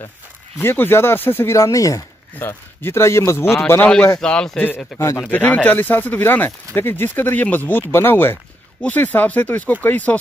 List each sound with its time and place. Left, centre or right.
0.6 s speech: left
1.5 s speech: left
2.3 s speech: left
4.2 s a man's voice: centre
4.6 s speech: left
4.9 s speech: left
5.3 s speech: left